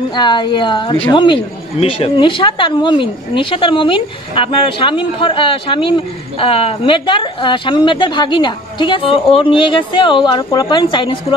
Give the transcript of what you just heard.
মমিন, নিশাত আর মমিন, নিশাত আর মমিন আপনার শামীম মেরদার ভাগিনা, ঠিক আছে। ও নিয়ে গেছে, ও আর পোলাপাইন চাইনিজ।